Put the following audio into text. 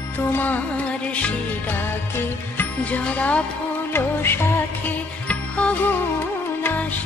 তোমার সে ডাকে ঝরা ফুল শাখে ফাগুন।